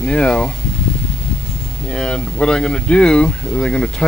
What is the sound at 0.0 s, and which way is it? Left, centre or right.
Speech, centre.